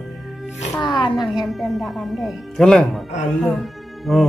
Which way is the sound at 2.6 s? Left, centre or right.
Centre.